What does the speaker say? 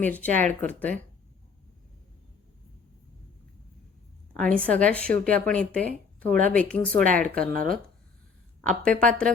मिरच्या ॲड करतोय आणि सगळ्यात शेवटी आपण इथे थोडा बेकिंग सोडा ॲड करणार आहोत. आप्पे पात्र.